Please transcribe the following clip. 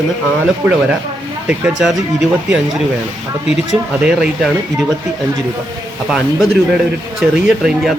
നിന്ന് ആലപ്പുഴ വരെ ticket charge 25 രൂപയാണ്. അപ്പോൾ തിരിച്ചും അതേ റേറ്റാണ്, 25 രൂപ. അപ്പോൾ 50 രൂപയുടെ ഒരു ചെറിയ ട്രെയിൻ യാത്ര.